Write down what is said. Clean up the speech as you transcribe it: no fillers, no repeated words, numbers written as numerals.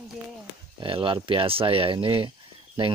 Luar biasa ya ini. Neng.